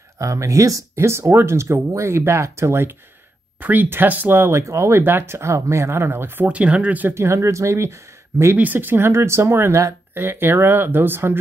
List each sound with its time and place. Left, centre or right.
0.2 s speech: right
3.6 s speech: right
6.4 s speech: centre
7.2 s speech: right
8.5 s speech: right